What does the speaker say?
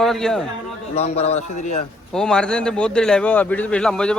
Long বরাবর আসে দিয়া। ও মারতে বহুত দেরি লাগবে, ভিডিও বেশি লম্বা হয়ে যাবে।